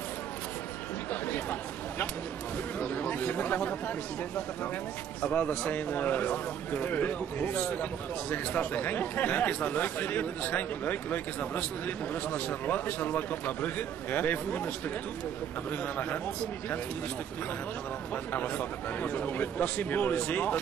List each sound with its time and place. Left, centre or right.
1.2 s a man's voice: left
5.2 s a man's voice: centre
18.1 s a man's voice: left